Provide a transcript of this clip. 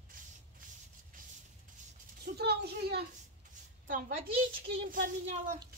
С утра уже я там водички им поменяла.